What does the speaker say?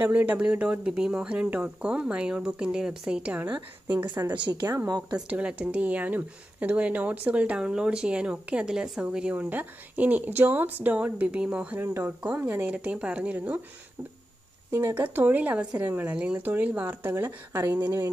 www.bibimohanan.com my നോട്ട്ബുക്കിന്റെ വെബ്സൈറ്റാണ്. നിങ്ങൾക്ക് സന്ദർശിക്കാം. Mock ടെസ്റ്റുകൾ അറ്റൻഡ് ചെയ്യാനും അതുപോലെ നോട്ട്സുകൾ ഡൗൺലോഡ് ചെയ്യാനും ഒക്കെ അതിൽ സൗകര്യമുണ്ട്. ഇനി jobs.bibimohanan.com ഞാൻ നേരത്തെയും പറഞ്ഞിരുന്നു. നിങ്ങൾക്ക് തൊഴിലവസരങ്ങൾ അല്ലെങ്കിൽ തൊഴിൽ വാർത്തകൾ അറിയുന്നതിന് വേണ്ടി.